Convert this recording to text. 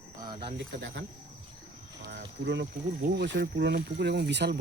ডান দিকটা দেখান, পুরনো পুকুর, বহু বছরের পুরনো পুকুর এবং বিশাল।